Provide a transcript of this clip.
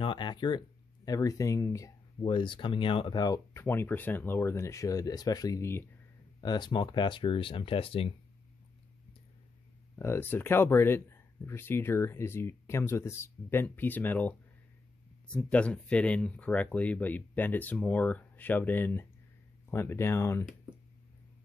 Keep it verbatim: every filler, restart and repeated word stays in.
Not accurate. Everything was coming out about twenty percent lower than it should, especially the uh, small capacitors I'm testing. Uh, so to calibrate it, the procedure is you comes with this bent piece of metal. It doesn't fit in correctly, but you bend it some more, shove it in, clamp it down.